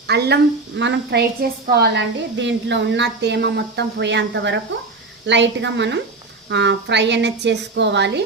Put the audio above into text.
అల్లం మనం ఫ్రై చేసుకోవాలండి. దీంట్లో ఉన్న తేమ మొత్తం పోయేంత వరకు లైట్గా మనం ఫ్రై అనేది చేసుకోవాలి.